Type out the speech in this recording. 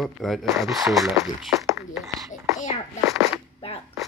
And I'm still in that ditch. Yeah,